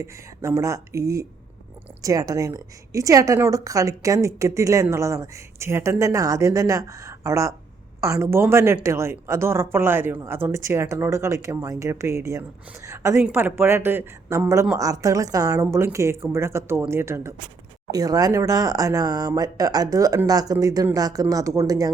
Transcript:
നമ്മുടെ ഈ ചേട്ടനെയാണ്. ഈ ചേട്ടനോട് കളിക്കാൻ നിൽക്കത്തില്ല എന്നുള്ളതാണ്. ചേട്ടൻ തന്നെ ആദ്യം തന്നെ അവിടെ അണുബോംബ് തന്നെ ഇട്ട് കളയും, അത് ഉറപ്പുള്ള കാര്യമാണ്. അതുകൊണ്ട് ചേട്ടനോട് കളിക്കാൻ ഭയങ്കര പേടിയാണ്. അതെനിക്ക് പലപ്പോഴായിട്ട് നമ്മൾ വാർത്തകൾ കാണുമ്പോഴും കേൾക്കുമ്പോഴൊക്കെ തോന്നിയിട്ടുണ്ട്. ഇറാൻ ഇവിടെ അത് ഉണ്ടാക്കുന്നു ഇതുണ്ടാക്കുന്നു, അതുകൊണ്ട്.